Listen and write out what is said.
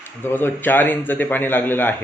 जवळजवळ 4 इंच ते पाणी लागलेलं आहे.